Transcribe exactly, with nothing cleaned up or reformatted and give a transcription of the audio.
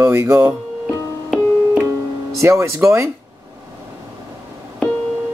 We go. See how it's going?